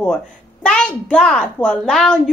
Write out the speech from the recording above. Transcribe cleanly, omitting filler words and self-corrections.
Thank God for allowing you.